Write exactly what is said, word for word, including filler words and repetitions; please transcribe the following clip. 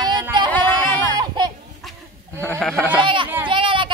Llega, llega la